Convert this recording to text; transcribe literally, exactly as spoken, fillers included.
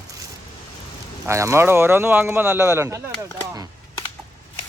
ആ, നമ്മളവിടെ ഓരോന്ന് വാങ്ങുമ്പോൾ നല്ല വില ഉണ്ട്. നല്ല വില ഉണ്ട്. ആ.